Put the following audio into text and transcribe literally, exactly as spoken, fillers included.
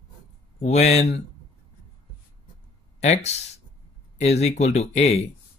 When x is equal to a,